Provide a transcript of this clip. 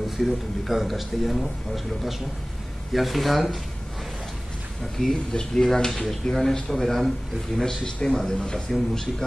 Traducido, publicado en castellano, ahora se lo paso. Y al final, aquí despliegan, si despliegan esto, verán el primer sistema de notación musical.